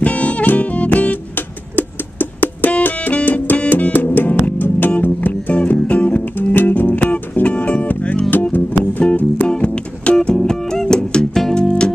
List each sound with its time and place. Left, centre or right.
0.0 s music: left
5.7 s music: left
6.7 s music: left
7.4 s music: left
8.3 s music: left
9.5 s music: left
10.1 s music: centre